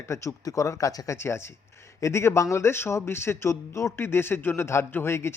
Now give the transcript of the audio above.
একটা চুক্তি করার কাছাকাছি আছি। এদিকে বাংলাদেশ সহ বিশ্বের 14টি দেশের জন্য ধার্য হয়ে গেছে।